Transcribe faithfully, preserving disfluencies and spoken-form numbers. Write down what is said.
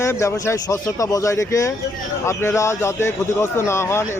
ব্যবসায়িক স্বচ্ছতা বজায় রেখে আপনারা যাতে ক্ষতিগ্রস্ত না হন।